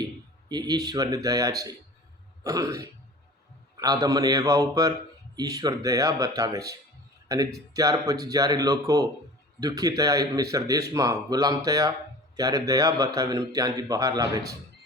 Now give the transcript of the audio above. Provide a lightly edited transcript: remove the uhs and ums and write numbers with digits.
એ ઈશ્વરની દયા છે. આદમ અને એવા ઉપર ઈશ્વર દયા બતાવે છે અને ત્યાર પછી જ્યારે લોકો દુઃખી થયા, મિસર દેશમાં ગુલામ થયા, ત્યારે દયા બતાવીને ત્યાંથી બહાર લાવે છે.